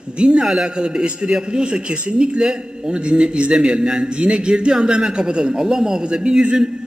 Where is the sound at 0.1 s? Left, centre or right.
Right.